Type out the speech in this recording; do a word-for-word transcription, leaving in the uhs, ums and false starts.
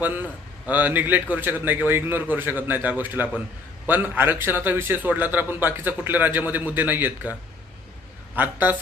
आपण निग्लेक्ट करू शकत नाही किंवा इग्नोर करू शकत नाही त्या गोष्टीला आपण. पण आरक्षणाचा विषय सोडला तर आपण बाकीचा कुठल्या राज्यामध्ये मुद्दे नाही आहेत का? आत्ता?